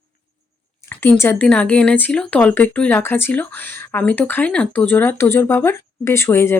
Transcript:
3-4 দিন আগে এনেছিল, তো অল্প একটুই রাখা ছিল। আমি তো খাই না, তোজোর আর তোজোর বাবার বেশ হয়ে যাবে।